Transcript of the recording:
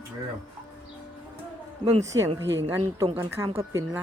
เบิ่งเสียงเพลงอันตรงกันข้ามก็เป็นร้าน